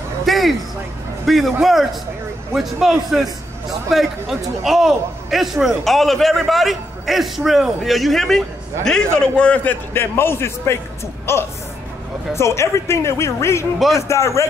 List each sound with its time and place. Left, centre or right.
0.2 s a sound: centre
1.2 s a man's voice: centre
9.9 s a man's voice: left
13.7 s a man's voice: centre
14.0 s speech: left